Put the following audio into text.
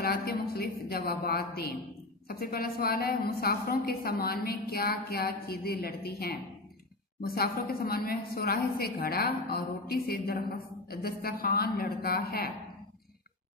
के मुख्तलिफ जवाबात दें। सबसे पहला सवाल है, मुसाफिरों के सामान में क्या क्या चीज़ें लड़ती हैं? मुसाफिरों के सामान में सुराहे से घड़ा और रोटी से दस्तरखान लड़ता है।